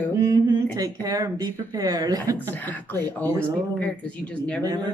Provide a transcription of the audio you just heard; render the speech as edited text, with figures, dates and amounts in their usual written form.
Mm-hmm. Take care and be prepared. Exactly. Always be prepared because you just never know.